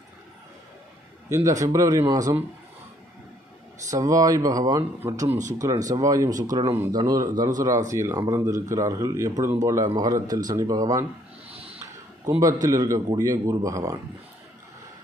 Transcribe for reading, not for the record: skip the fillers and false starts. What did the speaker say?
இந்த பிப்ரவரி மாதம் செவ்வாய் பகவான் மற்றும் சுக்கிரன், செவ்வாயும் சுக்கிரனும் தனுசு ராசியில் அமர்ந்திருக்கிறார்கள். எப்பொழுதும் போல மகரத்தில் சனி பகவான், கும்பத்தில் இருக்கக்கூடிய குரு பகவான்.